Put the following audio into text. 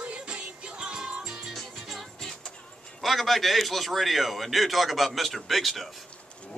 Welcome back to Ageless Radio, and new talk about Mr. Big Stuff.